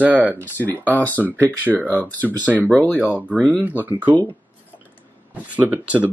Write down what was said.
Side, you see the awesome picture of Super Saiyan Broly, all green, looking cool. Flip it to the